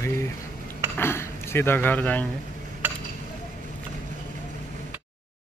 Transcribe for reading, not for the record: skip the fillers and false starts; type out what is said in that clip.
अभी सीधा घर जाएंगे।